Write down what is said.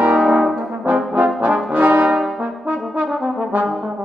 (no speech)